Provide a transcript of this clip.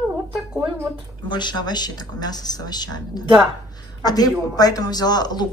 Вот такой вот. Больше овощей, такое мясо с овощами. Да. А ты поэтому взяла лук.